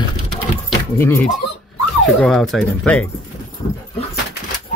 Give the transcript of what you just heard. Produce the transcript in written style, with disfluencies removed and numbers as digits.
We need to go outside and play.